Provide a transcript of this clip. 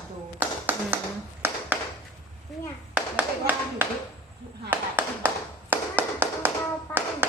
ตัว เนี่ย แล้วไปว่าอยู่ที่5 บาท 10 บาท เอาไป